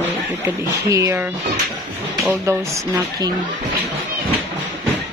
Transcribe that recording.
If you could hear all those knocking.